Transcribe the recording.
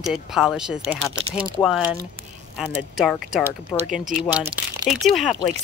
Polishes. They have the pink one and the dark, dark burgundy one. They do have like